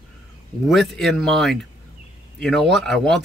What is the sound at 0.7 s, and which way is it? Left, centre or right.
Speech, centre.